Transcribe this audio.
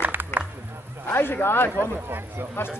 Ah, ist egal, komm. Hast